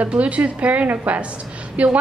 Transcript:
The Bluetooth pairing request. You'll want